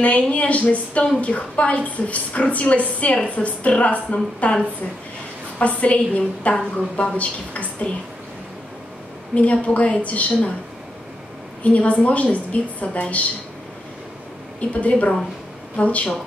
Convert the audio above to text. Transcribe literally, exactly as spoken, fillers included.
Нежность тонких пальцев скрутила сердце в страстном танце, в последнем танго бабочки в костре. Меня пугает тишина и невозможность биться дальше. И под ребром волчок.